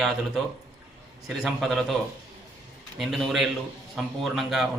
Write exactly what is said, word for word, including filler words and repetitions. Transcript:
సిరి సంపదలతో నిండు నూరేళ్లు సంపూర్ణంగా.